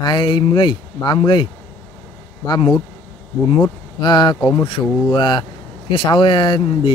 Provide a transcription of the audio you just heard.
20, 30, 31, 41 và có một số phía sau để.